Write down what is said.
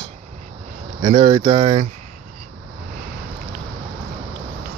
and everything.